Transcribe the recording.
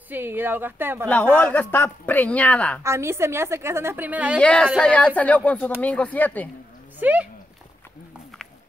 Sí, la Olga está embarazada. La Olga está preñada. A mí se me hace que esa no es primera vez. Y esa ya salió con su domingo 7. ¿Sí?